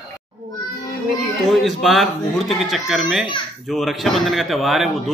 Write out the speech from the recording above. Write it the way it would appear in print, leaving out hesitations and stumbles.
तो इस बार मुहूर्त के चक्कर में जो रक्षाबंधन का त्यौहार है वो 2